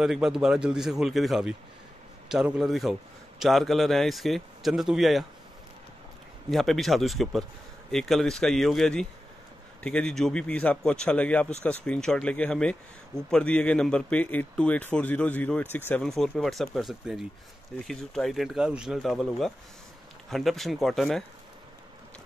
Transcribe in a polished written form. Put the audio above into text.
एक बार दोबारा जल्दी से खोल के दिखा भी, चारों कलर दिखाओ, चार कलर हैं इसके। चंद्र तू भी आया, यहाँ पे भी छा दो इसके ऊपर। एक कलर इसका ये हो गया जी, ठीक है जी। जो भी पीस आपको अच्छा लगे आप उसका स्क्रीनशॉट लेके हमें ऊपर दिए गए नंबर पे 8284008674 पे व्हाट्सअप कर सकते हैं जी। देखिए जो ट्राइडेंट का ओरिजिनल टावल होगा, 100% कॉटन है।